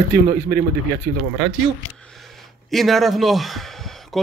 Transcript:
Aktivno izmerimo devijaciju novom radiju. I naravno,